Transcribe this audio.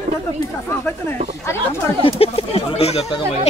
कभी दत्ता का।